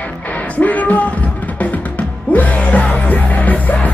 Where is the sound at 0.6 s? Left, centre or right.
Left.